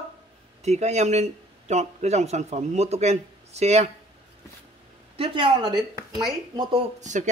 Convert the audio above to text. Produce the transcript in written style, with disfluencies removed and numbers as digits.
Thì các anh em nên chọn cái dòng sản phẩm Motoken CE. Tiếp theo là đến máy Moto Scan.